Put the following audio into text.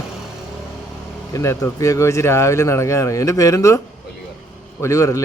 പിന്നെ തൊപ്പിയൊക്കെ വെച്ച് രാവിലെ നടക്കാൻ ഇറങ്ങി. എന്റെ പേരെന്തോ? ഒലിവർ അല്ലേ?